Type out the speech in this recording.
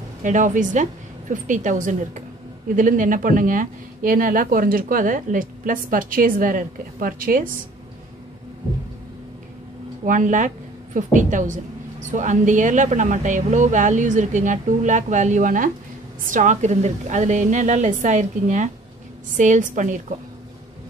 Head ஆஃபீஸில் 50,000 இருக்குது. இதுலேருந்து என்ன பண்ணுங்க, என்னெல்லாம் குறைஞ்சிருக்கோ அதை ப்ளஸ் பர்ச்சேஸ் வேறு இருக்குது. Purchase 1,50,000. So அந்த இயரில் இப்போ நம்மகிட்ட எவ்வளோ வேல்யூஸ் இருக்குங்க? 2 லேக் வேல்யூவான ஸ்டாக் இருந்திருக்கு. அதில் என்னெல்லாம் லெஸ் ஆகிருக்குங்க? சேல்ஸ் பண்ணியிருக்கோம்.